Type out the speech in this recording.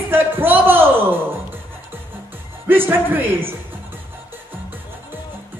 Mr. Global. Which countries?